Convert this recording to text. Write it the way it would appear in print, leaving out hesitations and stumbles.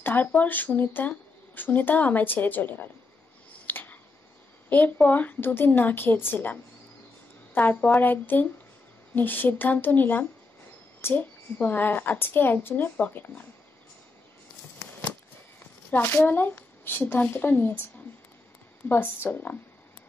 তারপর সুনিতাও আমায় ছেড়ে চলে গেল। এরপর দুদিন না খেয়েছিলাম। তারপর একদিন সিদ্ধান্ত নিলাম যে আজকে একজনের পকেট মারব। রাতের বেলায় সিদ্ধান্তটা নিয়েছিলাম, বাস চললাম।